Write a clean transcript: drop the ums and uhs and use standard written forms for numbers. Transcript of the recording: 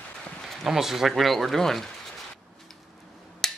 Almost looks like we know what we're doing.